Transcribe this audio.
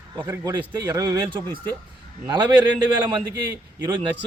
ఒకరికి కూడా ఇస్తే 20,000 చొప్పున ఇస్తే 42,000 మందికి ఈరోజు నర్సింగ్.